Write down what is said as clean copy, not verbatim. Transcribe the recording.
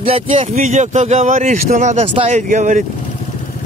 Для тех видео, кто говорит, что надо ставить, говорит.